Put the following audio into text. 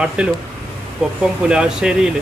നാട്ടിലും കൊപ്പം പുലാശ്ശേരിയിൽ.